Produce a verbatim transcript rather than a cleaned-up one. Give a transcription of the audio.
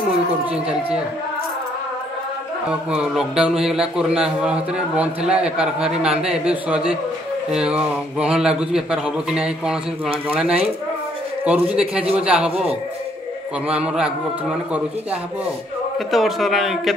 ମୁଁ ବି କରୁଛି, ଚାଲିଛି। ଆଉ ଲକଡାଉନ୍ ହେଇଗଲା, କରୋନା ହେବା ଭିତରେ ବନ୍ଦ ଥିଲା, ବେପାର ଫେପାର ମାନ୍ଦା। ଏବେ ସହଜେ ଗ୍ରହଣ ଲାଗୁଛି, ବେପାର ହେବ କି ନାହିଁ କ'ଣ ସେ ଜଣା ନାହିଁ। କରୁଛୁ, ଦେଖାଯିବ ଯାହା ହେବ। ଆଉ କର୍ମ ଆମର ଆଗକୁ କରୁଥିଲୁ ମାନେ କରୁଛୁ, ଯାହା ହେବ। ଆଉ କେତେ ବର୍ଷ ହେଲାଣି?